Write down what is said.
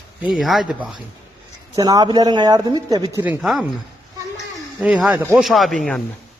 İyi haydi bakayım. Sen abilerine yardım et de bitirin, tamam mı? Tamam. İyi haydi koş abin yanına.